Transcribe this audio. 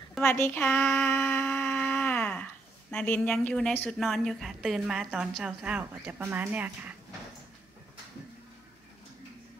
สวัสดีค่ะ นารินยังอยู่ในสุดนอนอยู่ค่ะ ตื่นมาตอนเช้าๆก็จะประมาณเนี้ยค่ะ